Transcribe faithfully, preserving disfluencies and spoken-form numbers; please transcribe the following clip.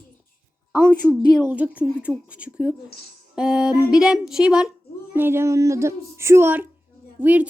Ama şu bir olacak çünkü çok çıkıyor. Ee, bir de şey var. Neydi onun adı? Şu var. Weird.